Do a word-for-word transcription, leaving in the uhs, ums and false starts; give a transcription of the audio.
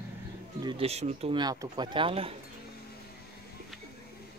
Dvidešimtų metų patelė.